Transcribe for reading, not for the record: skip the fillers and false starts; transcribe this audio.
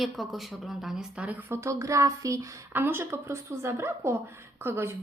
Kogoś, oglądanie starych fotografii, a może po prostu zabrakło kogoś.